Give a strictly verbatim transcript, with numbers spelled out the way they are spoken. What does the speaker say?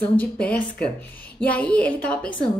De pesca. E aí ele estava pensando,